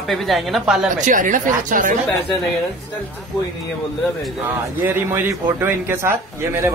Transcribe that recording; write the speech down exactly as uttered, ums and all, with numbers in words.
पे भी जाएंगे ना पार्लर में। अच्छी आ रही है ना फेस, अच्छा आ रहा है ना। पैसे नहीं है, चल चल कोई नहीं है बोल रहा भेज। हाँ ये रही मेरी फोटो इनके साथ, ये मेरे।